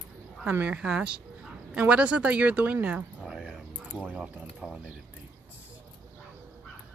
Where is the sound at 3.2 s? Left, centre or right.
Centre.